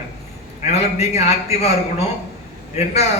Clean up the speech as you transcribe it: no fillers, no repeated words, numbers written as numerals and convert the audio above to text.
அதனால நீங்கள் ஆக்டிவாக இருக்கணும். என்ன?